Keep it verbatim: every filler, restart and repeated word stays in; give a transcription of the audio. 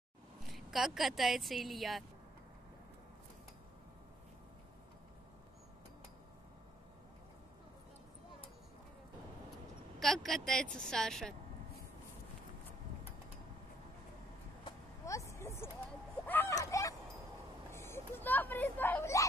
Как катается Илья? Как катается Саша? Что происходит?